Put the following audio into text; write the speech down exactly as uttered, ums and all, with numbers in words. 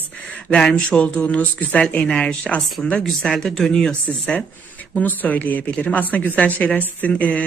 Vermiş olduğunuz güzel enerji aslında güzel de dönüyor size. Bunu söyleyebilirim. Aslında güzel şeyler sizin e,